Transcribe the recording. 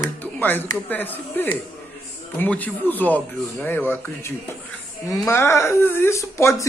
Muito mais do que o PSB. Por motivos óbvios, né? Eu acredito. Mas isso pode